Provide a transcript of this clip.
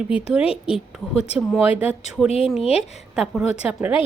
ভিতরে একটু হচ্ছে ময়দা ছড়িয়ে নিয়ে তারপর হচ্ছে আপনারা।